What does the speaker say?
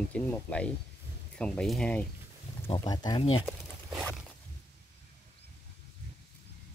0917 072 138 nha.